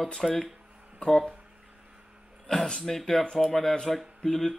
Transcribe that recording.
Tre kop. Sådan en der får man altså ikke billigt.